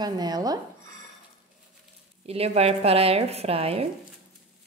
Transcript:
Canela e levar para a air fryer.